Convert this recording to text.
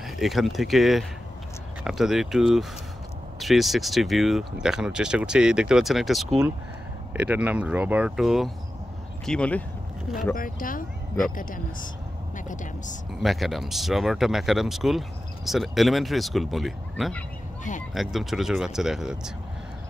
এখান থেকে আপনাদের একটু 360 ভিউ দেখানোর চেষ্টা করছি। এই দেখতে পাচ্ছেন একটা স্কুল, এটার নাম রবার্টো কি বলে? Roberta ম্যাকাডামস। ম্যাকাডামস, Roberta McAdams school, sir elementary school বলি না? হ্যাঁ, একদম ছোট ছোট বাচ্চা দেখা যাচ্ছে।